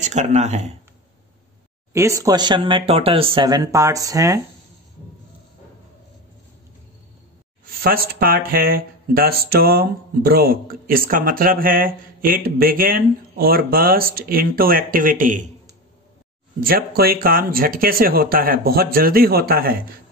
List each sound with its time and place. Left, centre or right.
0.0 s speech: right
2.0 s speech: centre
7.6 s speech: right
16.6 s speech: right